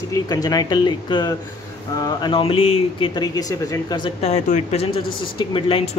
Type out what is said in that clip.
Basically congenital एक anomaly के तरीके से प्रेजेंट कर सकता है। तो it presents as a cystic midline.